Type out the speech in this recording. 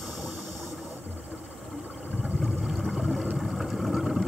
(no speech)